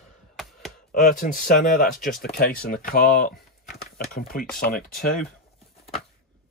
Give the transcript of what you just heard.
Ayrton Senna, that's just the case in the car. A complete Sonic 2.